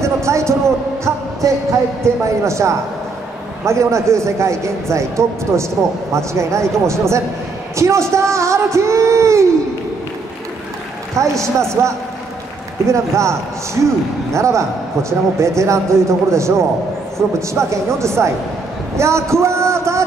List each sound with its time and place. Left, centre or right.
0.0 s a sound: right
2.2 s speech: right
11.1 s speech: right